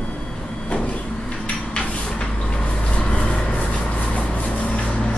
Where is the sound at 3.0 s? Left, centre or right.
Left.